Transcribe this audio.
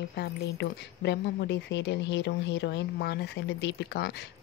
Family 2. Brahmamudi serial hero heroine Manas and Deepika.